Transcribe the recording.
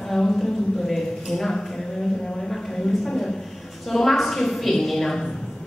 Oltretutto le nacchere, noi le chiamiamo le nacchere in spagnolo, sono maschio e femmina.